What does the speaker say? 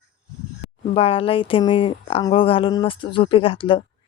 बाळाला इथे मी आंघोळ घालून मस्त झोपी घातलं.